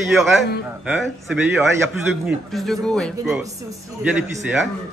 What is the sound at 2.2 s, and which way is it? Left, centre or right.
Speech, centre.